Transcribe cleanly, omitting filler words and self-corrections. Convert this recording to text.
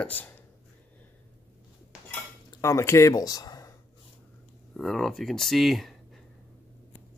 On the cables. I don't know if you can see.